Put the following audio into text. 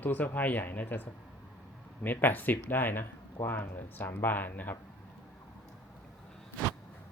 ตู้เสื้อผ้าใหญ่น่าจะสัก1.80 เมตรได้นะ กว้างเลย3บานนะครับ